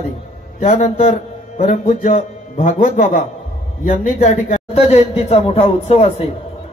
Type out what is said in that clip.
त्यानंतर परमपूज्य भागवत बाबा यांनी त्या ठिकाणी दत्त जयंतीचा मोठा उत्सव असेल.